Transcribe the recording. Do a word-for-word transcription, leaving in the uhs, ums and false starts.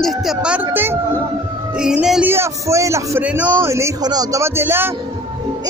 De esta parte, y Nélida fue, la frenó y le dijo: no, tómatela.